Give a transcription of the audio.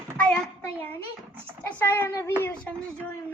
Ayakta yani. Siz de sallanabiliyorsanız yorumlara.